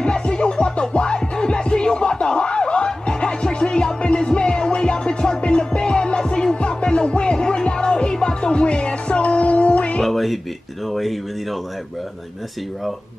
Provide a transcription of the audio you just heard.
Messi, you want the what? Messi, you want the huh? Hat tricks, we up in this man. We up in chirping the band. Messi, you up in the win. Ronaldo, he bout to win. So we. No way he really don't like, bro. Like Messi raw.